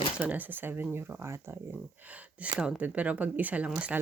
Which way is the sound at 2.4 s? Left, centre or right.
Centre.